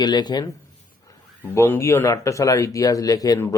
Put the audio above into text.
লেখেন? বঙ্গীয় নাট্যশালার ইতিহাস লেখেন।